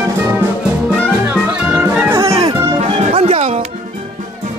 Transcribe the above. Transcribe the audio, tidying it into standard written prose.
Andiamo!